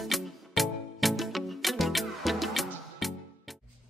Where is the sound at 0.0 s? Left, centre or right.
Centre.